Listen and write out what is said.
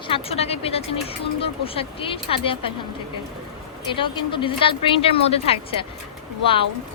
700 টাকায় পেয়ে যাচ্ছেন এই সুন্দর পোশাকটি সাদিয়া ফ্যাশন থেকে। এটাও কিন্তু ডিজিটাল প্রিন্টের মধ্যে থাকছে। ওয়াও।